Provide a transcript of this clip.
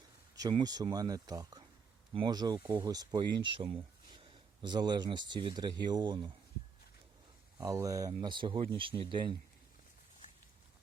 Чомусь у мене так. Може, у когось по-іншому, в залежності від регіону. Але на сьогоднішній день.